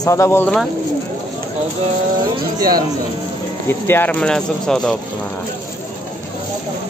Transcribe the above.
Savdo bo'ldimi? Savdo 7,5. 7,5 million so'm savdo bo'libdi mana.